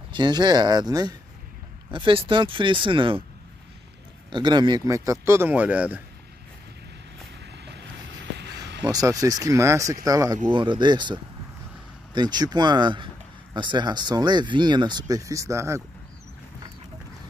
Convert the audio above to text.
Tinha geado, né? Não fez tanto frio assim não. A graminha como é que tá toda molhada. Vou mostrar pra vocês que massa que tá a lagoa hora dessa. Tem tipo uma serração levinha na superfície da água.